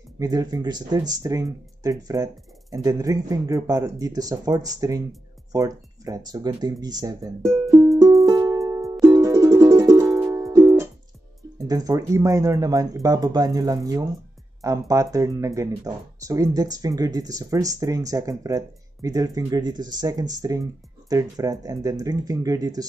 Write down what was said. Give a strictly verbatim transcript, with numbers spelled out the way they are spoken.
Middle finger sa third string, third fret, and then ring finger para dito sa fourth string, fourth fret. So ganito yung B seven. And then for E minor naman, ibababa nyo lang yung um, pattern na ganito. So index finger dito sa first string, second fret, middle finger dito sa second string, third fret, and then ring finger dito.